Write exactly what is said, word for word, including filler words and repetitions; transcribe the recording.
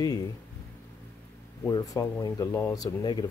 We're following the laws of negative.